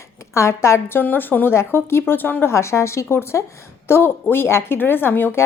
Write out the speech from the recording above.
আর তার জন্য সোনু দেখো কি প্রচণ্ড হাসাহাসি করছে। তো ওই একই ড্রেস আমি ওকে।